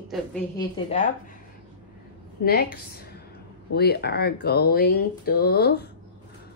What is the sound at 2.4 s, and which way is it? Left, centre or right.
Speech, left.